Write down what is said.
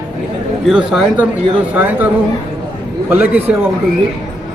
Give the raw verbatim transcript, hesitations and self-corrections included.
ఈరోజు సాయంత్రం ఈరోజు సాయంత్రము పల్లకి సేవ ఉంటుంది.